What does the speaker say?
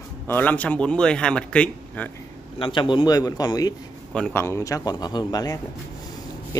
540 hai mặt kính. Đấy, 540 vẫn còn một ít, còn khoảng chắc còn khoảng hơn 3 lét nữa.